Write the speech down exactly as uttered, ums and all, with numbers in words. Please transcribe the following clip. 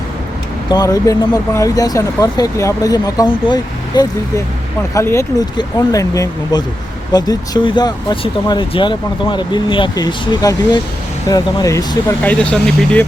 તમારો ઈબેન નંબર પણ આવી જશે અને પરફેક્ટલી આપણે જેમ અકાઉન્ટ હોય એ જ રીતે, પણ ખાલી એટલું જ કે ઓનલાઈન બેંકનું બધું, બધી જ સુવિધા. પછી તમારે જ્યારે પણ તમારે બિલની આખી હિસ્ટ્રી કાઢવી હોય ત્યારે તમારે હિસ્ટ્રી પર કાયદેસરની પીડીએફ.